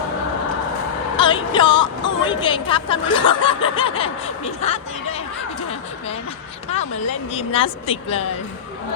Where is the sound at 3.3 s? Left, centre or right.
Centre.